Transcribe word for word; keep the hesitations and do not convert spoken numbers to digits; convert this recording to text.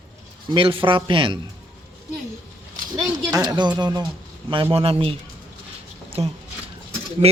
Milfrapen. Ah, no, no, no. My mon ami. Ito.